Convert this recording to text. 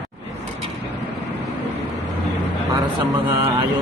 Para sa mga ayaw.